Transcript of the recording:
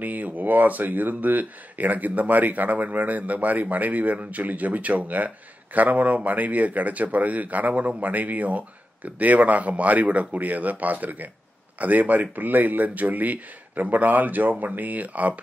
உபவாசம் இருந்து எனக்கு இந்த மாதிரி கணவன் வேணும், இந்த மாதிரி மனைவி வேணும்னு சொல்லி ஜெபிச்சவங்க கணவனும் மனைவியை கிடைச்ச பிறகு கணவனும் மனைவியும் தேவனாக மாறிவிடக்கூடியதை பார்த்துருக்கேன். அதே மாதிரி பிள்ளை இல்லைன்னு சொல்லி ரொம்ப நாள் ஜெபம் பண்ணி.